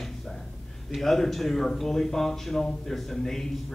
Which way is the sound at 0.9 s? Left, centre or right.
Centre.